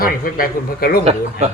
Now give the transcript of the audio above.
เฮานี่เพิ่นไปเพิ่นก็ลงโดนให้